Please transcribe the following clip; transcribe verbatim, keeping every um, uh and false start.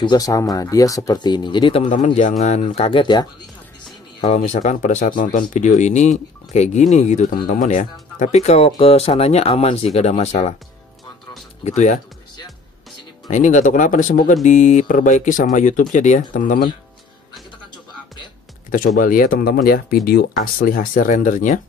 Juga sama, dia seperti ini. Jadi teman-teman jangan kaget ya kalau misalkan pada saat nonton video ini kayak gini gitu teman-teman ya. Tapi kalau ke sananya aman sih, gak ada masalah gitu ya. Nah ini nggak tahu kenapa nih, semoga diperbaiki sama YouTube-nya dia teman-teman. Kita coba lihat teman-teman ya video asli hasil rendernya.